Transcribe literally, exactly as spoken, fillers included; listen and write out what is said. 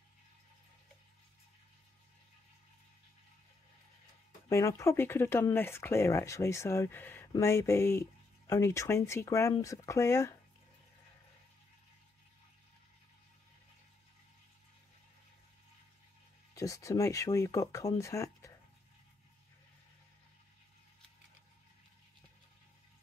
I mean, I probably could have done less clear actually, so maybe only twenty grams of clear, just to make sure you've got contact.